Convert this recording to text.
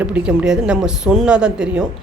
கண்டுபிடிக்க முடியாது, நம்ம சொன்னால் தான் தெரியும்.